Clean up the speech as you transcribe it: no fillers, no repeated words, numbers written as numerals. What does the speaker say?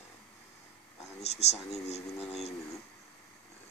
Ben hani hiçbir sahneyi birbirinden ayırmıyorum.